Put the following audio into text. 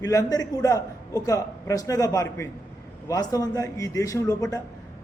వీళ్ళందరికీ కూడా ఒక ప్రశ్నగా మారిపోయింది. వాస్తవంగా ఈ దేశం లోపల